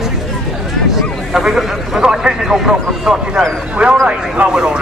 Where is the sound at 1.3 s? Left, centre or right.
Centre.